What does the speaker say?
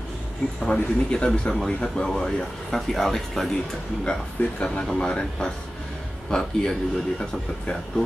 Apa di sini kita bisa melihat bahwa ya kan si Alex lagi nggak fit karena kemarin pas latihan juga dia kan sempat jatuh.